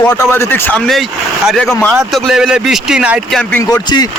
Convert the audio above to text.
ওয়াটারফলের ঠিক সামনেই। আর এরকম মারাত্মক লেভেলে বৃষ্টি, নাইট ক্যাম্পিং করছি।